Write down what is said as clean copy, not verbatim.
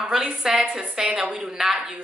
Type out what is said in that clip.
I'm really sad to say that we do not use